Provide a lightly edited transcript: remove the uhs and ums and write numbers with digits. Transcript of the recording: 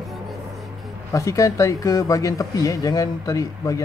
Pastikan tarik ke bahagian tepi, jangan tarik bahagian.